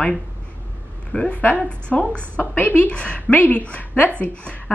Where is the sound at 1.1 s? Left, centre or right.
Left.